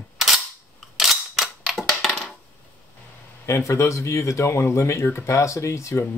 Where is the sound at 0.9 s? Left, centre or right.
Centre.